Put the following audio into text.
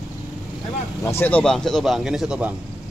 Lah sik to, Bang, sik to, Bang. Kene sik to, Bang.